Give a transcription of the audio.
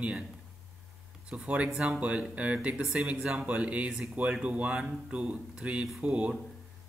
So for example, take the same example, A is equal to 1 2 3 4.